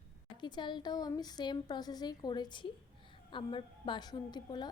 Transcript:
বাকি চালটাও আমি সেম প্রসেসেই করেছি। আমার বাসন্তী পোলাও।